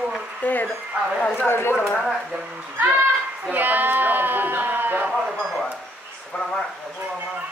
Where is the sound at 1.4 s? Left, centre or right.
Left.